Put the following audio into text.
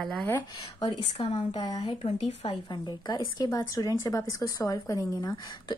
है और इसका अमाउंट आया है 2500 का। इसके बाद स्टूडेंट्स जब आप इसको सॉल्व करेंगे ना तो।